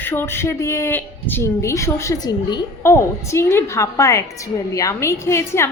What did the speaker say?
সর্ষে দিয়ে চিংড়ি, সর্ষে চিংড়ি, ও চিংড়ি ভাপা। অ্যাকচুয়ালি আমি খেয়েছি।